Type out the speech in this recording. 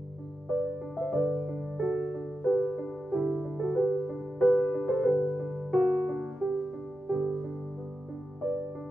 (no speech)